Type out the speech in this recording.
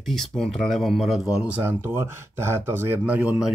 10 pontra le van maradva a Lausanne-tól, tehát azért nagyon-nagyon